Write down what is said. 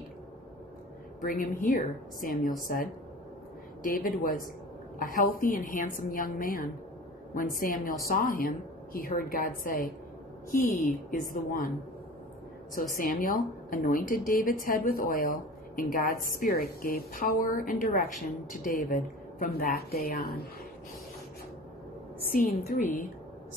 "Bring him here," Samuel said. David was a healthy and handsome young man. When Samuel saw him, he heard God say, "He is the one." So Samuel anointed David's head with oil, and God's Spirit gave power and direction to David from that day on. Scene 3.